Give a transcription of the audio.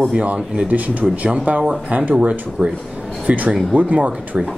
Tourbillon in addition to a jump hour and a retrograde, featuring wood marquetry,